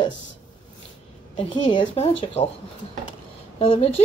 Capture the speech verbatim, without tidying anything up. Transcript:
And he is magical. Now the magician.